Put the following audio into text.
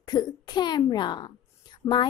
C, camera. My